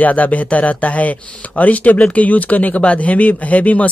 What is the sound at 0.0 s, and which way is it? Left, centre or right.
Speech, left.